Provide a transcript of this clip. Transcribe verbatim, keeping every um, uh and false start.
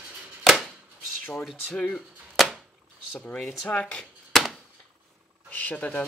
Strider two, submarine attack. Shut that down.